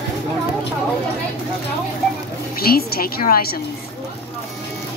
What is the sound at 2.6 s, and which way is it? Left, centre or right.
A woman's voice, left.